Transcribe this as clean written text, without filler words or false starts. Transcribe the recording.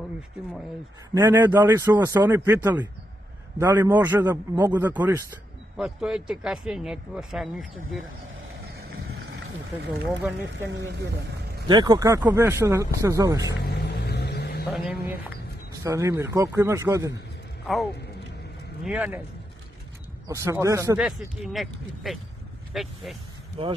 Koristimo je. Ne, da li su vas oni pitali? Da li može da mogu da koriste? Pa to je te kasnije, ne treba sad ništa dirano. I sad ovoga ništa nije dirano. Deko, kako beše da se zoveš? Stanimir. Stanimir, koliko imaš godina? Au, nije ne znam. 80? 80 i neki 5. 5, 6.